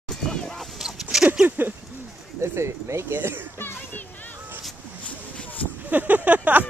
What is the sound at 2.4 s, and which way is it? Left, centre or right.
Speech, right.